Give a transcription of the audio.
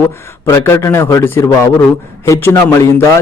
ಪ್ರಕಟಣೆ ಹೊರಡಿಸಿರುವ ಅವರು, ಹೆಚ್ಚಿನ ಮಳೆಯಿಂದ